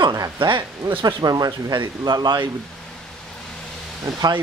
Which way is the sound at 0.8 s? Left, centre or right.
Right.